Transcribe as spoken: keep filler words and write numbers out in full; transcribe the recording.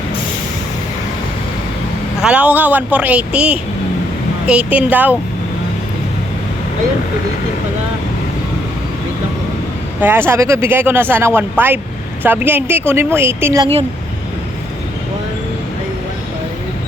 Akala ko nga one four eighty. eighteen daw. Ayun, eighteen pala. Wait lang po. Kaya sabi ko, bigay ko na sana one five. Sabi niya, hindi, kunin mo eighteen lang yun. one ay one five.